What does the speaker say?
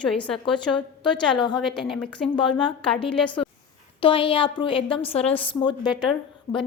જોઈ શકો છો. તો ચાલો, હવે તેને મિક્સિંગ બાઉલમાં કાઢી લેશું. તો અહીંયા આપણું એકદમ સરસ સ્મૂથ બેટર બની.